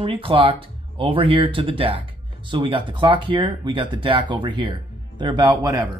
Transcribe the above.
Reclocked over here to the DAC. So we got the clock here, we got the DAC over here. They're about whatever.